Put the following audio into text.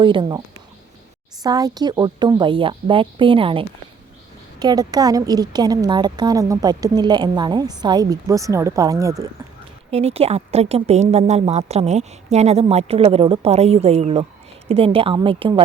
പോയിരുന്നു. സായിക്ക് ഒട്ടും വയ്യ, ബാക്ക് പെയിനാണ്. കിടക്കാനും ഇരിക്കാനും നടക്കാനൊന്നും പറ്റുന്നില്ല എന്നാണ് സായി ബിഗ് ബോസിനോട് പറഞ്ഞത്. എനിക്ക് അത്രയ്ക്കും പെയിൻ വന്നാൽ മാത്രമേ ഞാനത് മറ്റുള്ളവരോട് പറയുകയുള്ളൂ. ഇതെന്റെ അമ്മയ്ക്കും.